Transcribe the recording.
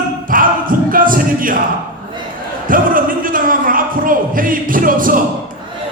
반국가 세력이야. 더불어민주당하고는 앞으로 회의 필요 없어.